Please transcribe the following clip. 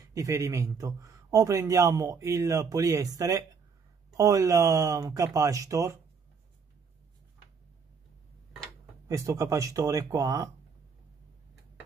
Riferimento. O prendiamo il poliestere o il capacitor, questo capacitore qua.